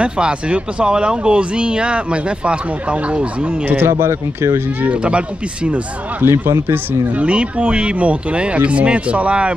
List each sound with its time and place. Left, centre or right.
0.0 s speech: right
3.6 s speech: right
4.0 s speech: right
4.8 s speech: right
6.2 s speech: right
7.2 s speech: right